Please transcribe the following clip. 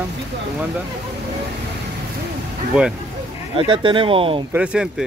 ¿Cómo anda? Bueno, acá tenemos un presente.